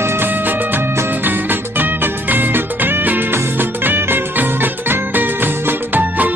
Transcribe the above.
(no speech)